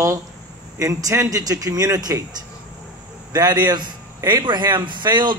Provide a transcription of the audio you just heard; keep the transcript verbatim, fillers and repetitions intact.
Intended to communicate that if Abraham failed